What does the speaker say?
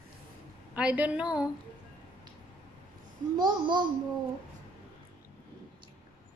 I don't know. Mo, mo, mo.